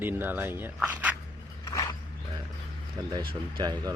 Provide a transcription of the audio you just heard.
ดินอะไรอย่างเงี้ย ท่านใดสนใจก็